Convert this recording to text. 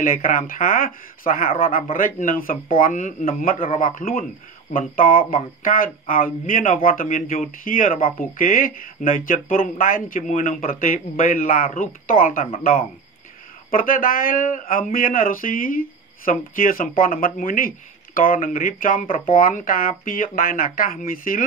Telegram ថា សហរដ្ឋអាមេរិកនិងសម្ព័ន្ធមិត្តរបស់ខ្លួនបន្តបង្កើតឲ្យមានវត្តមានយោធារបស់ពួកគេនៅជិតព្រំដែនជាមួយនឹងប្រទេសបេឡារុសផ្ទាល់តែម្ដង។ ប្រទេសដែលមានរុស្ស៊ីជាសម្ព័ន្ធមិត្តមួយនេះ ក៏នឹងរៀបចំប្រព័ន្ធការពារដែនអាកាសមីស៊ីល។